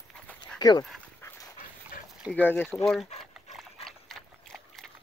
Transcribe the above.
Killer. You gotta get some water.